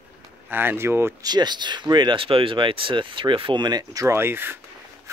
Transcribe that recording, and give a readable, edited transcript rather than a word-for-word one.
And you're just really, I suppose, about a 3 or 4 minute drive.